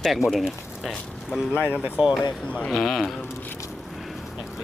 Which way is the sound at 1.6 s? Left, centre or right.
Left.